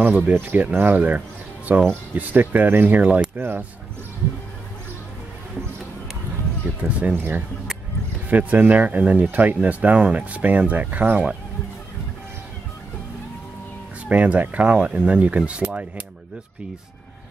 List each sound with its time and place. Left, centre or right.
0.1 s speech: right
6.8 s speech: right
7.2 s speech: right
14.0 s speech: right